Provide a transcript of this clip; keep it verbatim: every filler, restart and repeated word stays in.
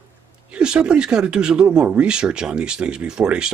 You, somebody's got to do a little more research on these things before they start.